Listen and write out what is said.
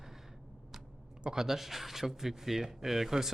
O kadar. Çok büyük bir koleksiyon.